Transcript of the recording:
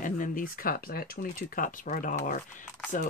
And then these cups, I got 22 cups for $1. So